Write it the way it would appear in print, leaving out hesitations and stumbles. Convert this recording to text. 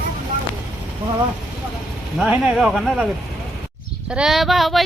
कोणाला? नाही नाही, दवाखाना नाही लागत. तर भाऊ.